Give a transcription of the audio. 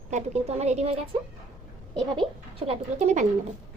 লাড্ডু কিন্তু আমার রেডি হয়ে গেছে। এইভাবেই সব লাড্ডুগুলোকে আমি বানিয়ে নেব।